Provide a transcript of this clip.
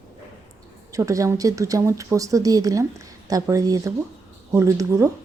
ছোটো চামচের 2 চামচ পোস্ত দিয়ে দিলাম। তারপরে দিয়ে দেবো হলুদ গুঁড়ো।